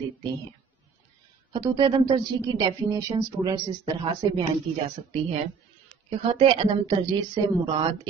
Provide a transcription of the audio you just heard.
देते हैं। ख़ुतूत अदम तरजीह की डेफिनेशन स्टूडेंट्स इस तरह से बयान की जा सकती है कि ख़त अदम तरजीह से मुराद।